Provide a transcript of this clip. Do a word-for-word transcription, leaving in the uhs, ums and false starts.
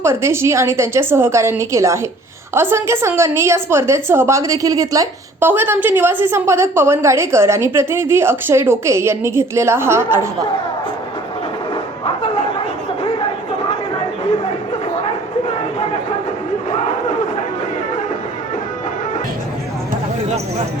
परदेशी आणि त्यांच्या सहकाऱ्यांनी केला आहे. असंख्य संघांनी या स्पर्धेत सहभाग देखील घेतलाय. पाहूयात आमचे निवासी संपादक पवन गाडेकर आणि प्रतिनिधी अक्षय डोके यांनी घेतलेला हा आढावा.